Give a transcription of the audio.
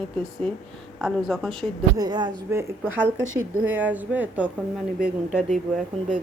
নিতেছি। আলু যখন সিদ্ধ হয়ে আসবে, একটু হালকা সিদ্ধ হয়ে আসবে, তখন মানে বেগুনটা দিব। এখন।